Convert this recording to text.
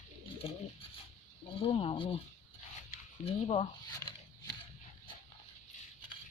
มันดูเหงานี่ มีบ่